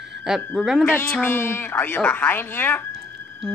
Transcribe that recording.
Remember that time we... Are you behind here?